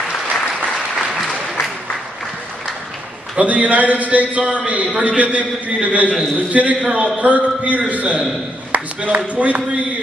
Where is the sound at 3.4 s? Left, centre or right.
Right.